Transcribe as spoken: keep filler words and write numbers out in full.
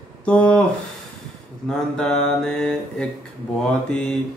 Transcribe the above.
तो नयनतारा ने एक बहुत ही।